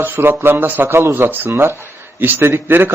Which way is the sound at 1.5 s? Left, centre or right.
Right.